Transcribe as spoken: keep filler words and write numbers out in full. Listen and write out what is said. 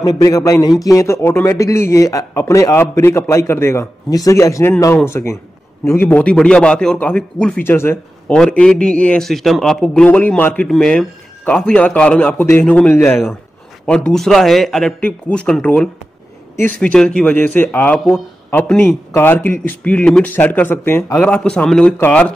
आपने break apply नहीं किए हैं तो ऑटोमेटिकली ये अपने आप ब्रेक अप्लाई कर देगा, जिससे कि एक्सीडेंट ना हो सके, जो कि बहुत ही बढ़िया बात है और काफ़ी कूल फीचर्स है। और A D A S system आपको ग्लोबली मार्केट में काफ़ी ज़्यादा कारों में आपको देखने को मिल जाएगा। और दूसरा है adaptive cruise control. इस फीचर की वजह से आप अपनी कार की speed limit set कर सकते हैं। अगर आपके सामने कोई कार।